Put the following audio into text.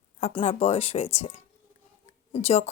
আপনার বয়স হয়েছে। যখন।